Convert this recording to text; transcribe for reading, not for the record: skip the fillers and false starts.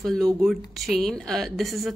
A logoed chain. This is a